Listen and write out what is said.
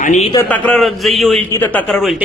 आणि इथं तक्रार जी होईल तिथं तक्रार होईल.